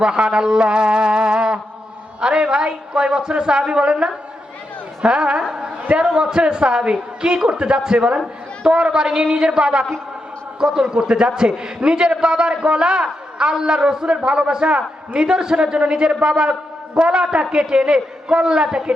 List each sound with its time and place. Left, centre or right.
0.0 s a woman's voice: right
5.0 s a woman's voice: right
15.5 s speech: right